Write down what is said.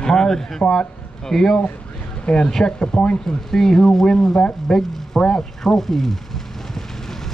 Hard fought deal, and check the points and see who wins that big brass trophy.